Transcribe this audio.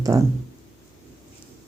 Ta'an.